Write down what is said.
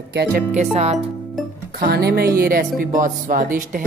Ketchup के साथ। खाने में ये रेसिपी बहुत स्वादिष्ट है।